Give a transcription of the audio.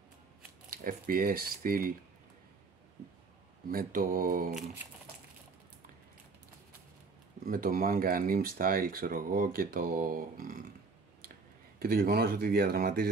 FPS στυλ με το manga anime style, ξέρω εγώ, και το γεγονός ότι διαδραματίζεται.